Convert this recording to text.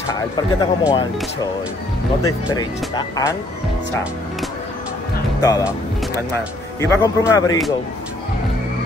El parque está como ancho hoy. No te estrecho, está ancha. Todo. Iba a comprar un abrigo.